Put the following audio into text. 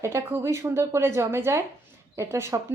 এটা খুবই সুন্দর করে জমে যায়। এটা স্বপ্ন।